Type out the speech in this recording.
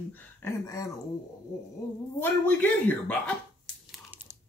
And what did we get here, Bob?